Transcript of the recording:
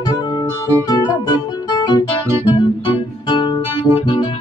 Come.